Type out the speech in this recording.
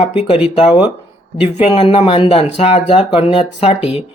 माफीकरिता व दिव्यांगांना मानधन 6,000 करण्यासाठी.